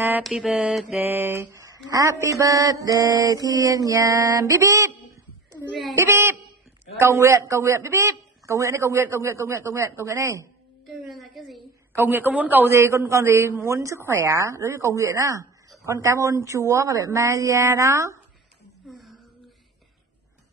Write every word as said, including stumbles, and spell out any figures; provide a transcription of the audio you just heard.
Happy birthday, happy birthday Thiên Nhàn. Bíp bíp. Bíp bíp. Cầu nguyện, cầu nguyện, bíp bíp. Cầu nguyện đi, cầu nguyện, cầu nguyện, cầu nguyện, cầu nguyện, cầu nguyện đi. Cầu nguyện là cái gì? Cầu nguyện con muốn cầu gì? Con con gì? Muốn sức khỏe, đấy cầu nguyện á. Con cảm ơn Chúa và mẹ Maria đó.